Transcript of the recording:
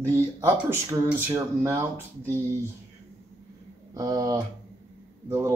The upper screws here mount the little